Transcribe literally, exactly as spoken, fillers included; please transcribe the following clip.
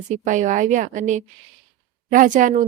સિપાઈઓ આવ્યા અને રાજાનું.